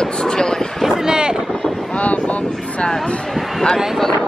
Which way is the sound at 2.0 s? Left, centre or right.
Left.